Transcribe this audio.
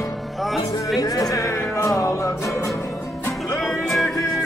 Kaç gece ağladım. Öyle.